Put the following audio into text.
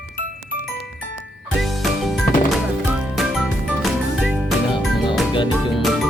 Mga organic yung.